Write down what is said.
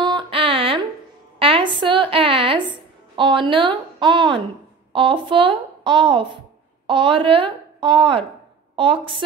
am, S as, on, on, off, off, or, or, ox.